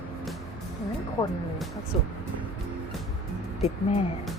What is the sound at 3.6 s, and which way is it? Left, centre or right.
Speech, left.